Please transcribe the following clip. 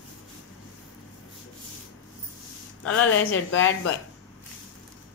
అలా లేచాడు bad boy.